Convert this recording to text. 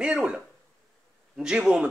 ولا نجيبوهم.